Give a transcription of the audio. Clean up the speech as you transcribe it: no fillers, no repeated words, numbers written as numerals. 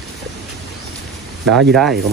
Đó gì đó thì.